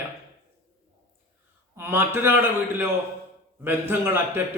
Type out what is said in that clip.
മറ്റൊരാളുടെ വീട്ടിലോ ബന്ധങ്ങൾ അറ്ററ്റ്.